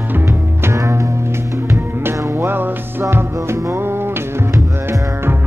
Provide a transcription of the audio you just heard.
Manuela saw the moon in there.